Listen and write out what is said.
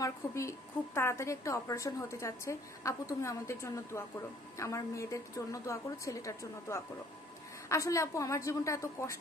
খুব তাড়াতাড়ি একটা অপারেশন হতে যাচ্ছে। আপু তুমি আমাদের জন্য দোয়া করো, আমার মেয়েদের জন্য দোয়া করো, ছেলেটার জন্য দোয়া করো। আসলে আপু আমার জীবনটা এত কষ্ট।